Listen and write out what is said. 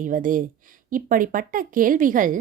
செய்வது? இப்படிப்பட்ட கேள்விகள்.